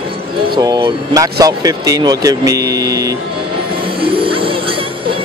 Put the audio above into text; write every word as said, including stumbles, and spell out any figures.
So max out fifteen will give me.